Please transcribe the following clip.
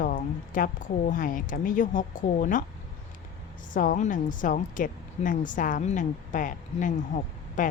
2 จับคู่ให้ก็มีอยู่6คู่เนาะ 21 27 13 18 16 8